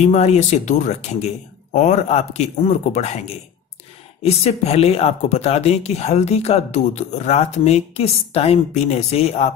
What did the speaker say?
बीमारियों से दूर रखेंगे और आपकी उम्र को बढ़ाएंगे। इससे पहले आपको बता दें कि हल्दी का दूध रात में किस टाइम पीने से आप।